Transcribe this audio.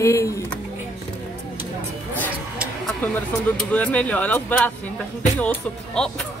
A comemoração do Dudu é melhor. Olha os braços, gente, parece que não tem osso. Ó.